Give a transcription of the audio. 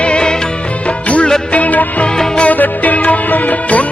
உள்ளத்தில் ஒண்ணும் உதட்டில் ஒண்ணும்.